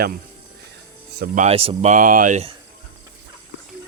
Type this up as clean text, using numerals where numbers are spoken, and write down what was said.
ม สบายสบาย